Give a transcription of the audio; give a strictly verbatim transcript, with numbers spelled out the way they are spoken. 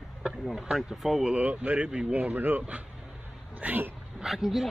We're gonna crank the four-wheeler up, let it be warming up. Dang, I can get